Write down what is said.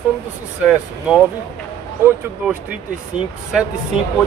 Fome do Sucesso, 98235 75.